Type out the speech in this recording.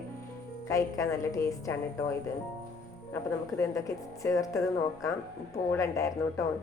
കഴിക്കാൻ നല്ല ടേസ്റ്റാണ് കേട്ടോ ഇത്. അപ്പോൾ നമുക്കിത് എന്തൊക്കെ ചേർത്തത് നോക്കാം. പൂളുണ്ടായിരുന്നു കേട്ടോ.